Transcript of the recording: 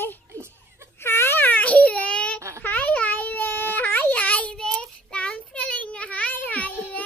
हाय हाय रे, हाय हाय रे, हाय हाय रे, डांस करेंगे, हाय हाय रे।